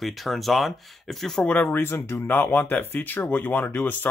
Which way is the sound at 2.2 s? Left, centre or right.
Left.